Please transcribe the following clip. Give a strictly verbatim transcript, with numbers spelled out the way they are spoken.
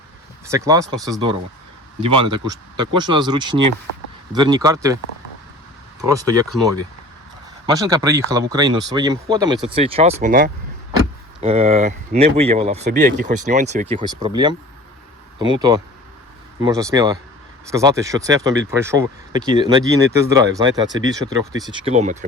Все класно, все здорово. Дивани також, також у нас зручні, дверні карти просто як нові. Машинка приїхала в Україну своїм ходом, і за цей час вона е, не виявила в собі якихось нюансів, якихось проблем. Тому то можна сміло сказати, що цей автомобіль пройшов такий надійний тест-драйв, знаєте, а це більше трьох тисяч кілометрів.